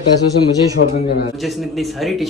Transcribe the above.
पैसों से मुझे शॉपिंग करना। मुझे इसने इतनी सारी टी।